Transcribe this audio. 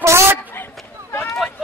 Pojď!